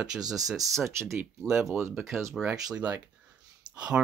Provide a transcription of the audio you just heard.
Touches us at such a deep level is because we're actually like